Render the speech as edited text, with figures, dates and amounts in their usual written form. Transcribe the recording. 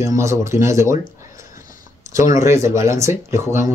Más oportunidades de gol. Son los reyes del balance, le jugamos.